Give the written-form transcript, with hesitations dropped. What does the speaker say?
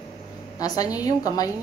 Nasaan niyo yung kamay.